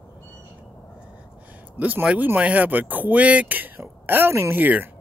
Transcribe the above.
Looks like we might have a quick outing here.